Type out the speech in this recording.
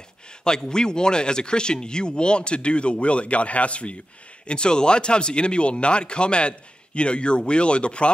Like we want to, as a Christian, you want to do the will that God has for you. And so a lot of times the enemy will not come at, your will or the promise.